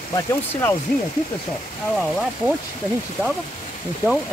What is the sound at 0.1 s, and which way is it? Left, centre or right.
Speech, centre.